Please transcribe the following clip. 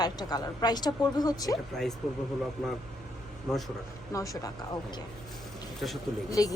একটা কালার। প্রাইসটা পড়বে হচ্ছে? এটা প্রাইস পড়বে হলো আপনার 900 টাকা। 900 টাকা, ওকে। এটার সাথে লেগিংস।